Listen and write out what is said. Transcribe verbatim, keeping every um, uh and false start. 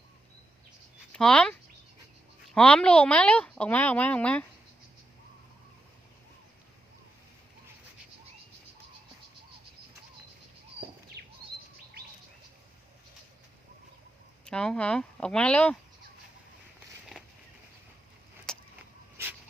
หอม หอมลูกออกมาเร็วออกมาออกมาออกมา เอาเอาออกมาเร็ว